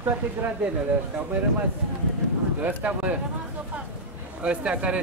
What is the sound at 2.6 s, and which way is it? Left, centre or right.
Speech, right.